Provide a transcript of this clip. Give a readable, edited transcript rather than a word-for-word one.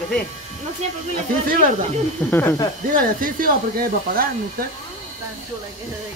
Sí. No siempre. Así sí, ¿verdad? Dígale, así sí va, porque va a pagar, ¿no usted? Tan chula que se.